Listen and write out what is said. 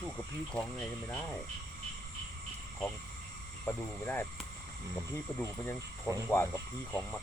สู้กับพี่ของไงไม่ได้ ของ ประดูไม่ได้ กับพี่ประดูมันยังทนกว่ากับพี่ของมะ